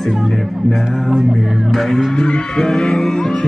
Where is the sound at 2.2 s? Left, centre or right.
Left.